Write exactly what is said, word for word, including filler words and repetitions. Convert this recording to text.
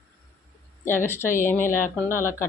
Extra ఏమీ లేకుండా అలా కట్.